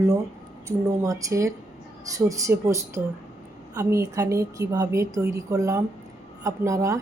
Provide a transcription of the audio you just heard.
হলো চুনো মাছের সর্ষে পোস্ত। আমি এখানে কিভাবে তৈরি করলাম আপনারা।